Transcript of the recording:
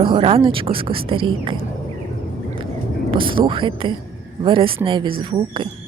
Раночку з Коста-Ріки. Послухайте вересневі звуки.